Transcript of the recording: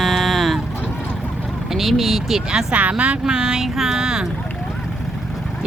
อันนี้มีจิตอาสามากมายค่ะ